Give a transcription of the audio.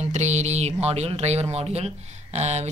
3D module, driver module.